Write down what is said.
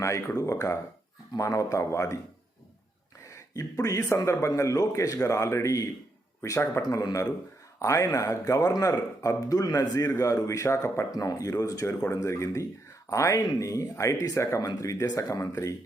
నాయకుడు, ఒక మానవతావాది. ఇప్పుడు ఈ సందర్భంగా లోకేష్ గారు ఆల్రెడీ విశాఖపట్నంలో ఉన్నారు. ఆయన గవర్నర్ అబ్దుల్ నజీర్ గారు విశాఖపట్నం ఈరోజు చేరుకోవడం జరిగింది. ఆయన్ని IT శాఖ మంత్రి, విద్యాశాఖ మంత్రి.